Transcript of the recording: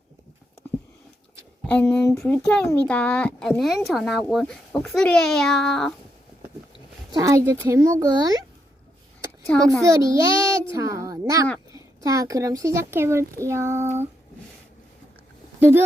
N은 불켜입니다. N은 전화고 목소리예요. 자, 이제 제목은 목소리의 전학. 자, 그럼 시작해볼게요. 두두.